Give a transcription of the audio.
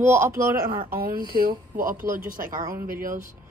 We'll upload it on our own too. We'll upload just like our own videos.